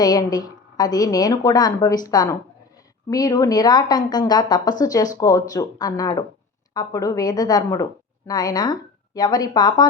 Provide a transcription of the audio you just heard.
చేయండి. అది నేను కూడా అనుభవిస్తాను. మీరు నిరాటంకంగా తపస్సు చేసుకోవచ్చు అన్నాడు. అప్పుడు వేదధర్ముడు, నాయనా, ఎవరి పాపాలు